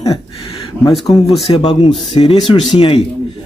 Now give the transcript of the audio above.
Mas como você é bagunceiro. E esse ursinho aí?